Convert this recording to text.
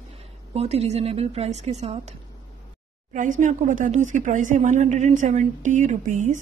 बहुत ही reasonable price के साथ। प्राइस मैं आपको बता दूं, इसकी प्राइस है 170 रुपीज़।